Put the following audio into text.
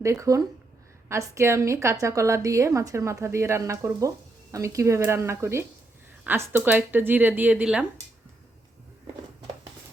দেখুন, আজকে আমি কাঁচা কলা দিয়ে মাছের মাথা দিয়ে রান্না করব। আমি কিভাবে রান্না করি। আজ তো কয়েকটা জিরে দিয়ে দিলাম।